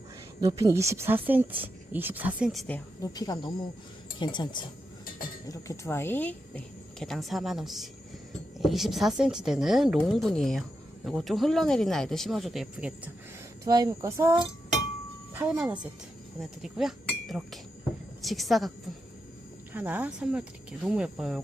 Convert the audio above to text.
높이는 24cm, 24cm 돼요. 높이가 너무 괜찮죠. 네, 이렇게 두 아이, 네, 개당 4만원씩. 24cm 되는 롱분이에요. 이거 좀 흘러내리는 아이들 심어줘도 예쁘겠죠. 두 아이 묶어서 8만원 세트 보내드리고요. 이렇게 직사각분 하나 선물 드릴게요. 너무 예뻐요.